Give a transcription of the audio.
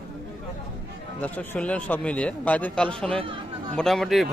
দর্শক শুনলেন, সব মিলিয়ে ভাইদের কালেকশনে মোটামুটি।